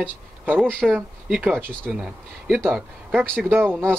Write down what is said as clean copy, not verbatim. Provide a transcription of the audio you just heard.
Хорошее и качественное. Итак, как всегда у нас